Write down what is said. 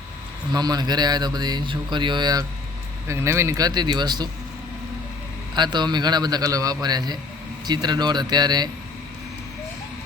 મામાના ઘરે આવ્યા તો બધી છોકરીઓ આ કંઈક નવીન કરતી હતી વસ્તુ. આ તો અમે ઘણા બધા કલર વાપર્યા છે ચિત્ર દોરતા ત્યારે.